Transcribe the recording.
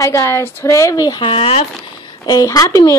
Hi guys, today we have a Happy Meal.